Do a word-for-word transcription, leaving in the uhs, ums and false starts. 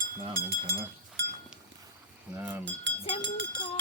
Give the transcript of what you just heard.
На, Мінька, на. На, Мінька. Це мука.